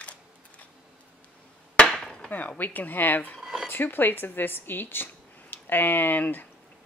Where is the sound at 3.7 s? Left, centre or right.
Left.